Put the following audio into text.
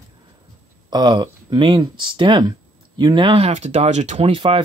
main stem, you now have to dodge a 25